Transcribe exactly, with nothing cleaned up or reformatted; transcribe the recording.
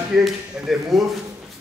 Kick and then move.